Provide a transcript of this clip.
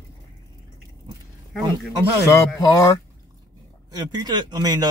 I'm Subpar. The pizza, I mean,